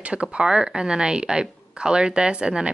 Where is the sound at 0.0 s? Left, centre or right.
Right.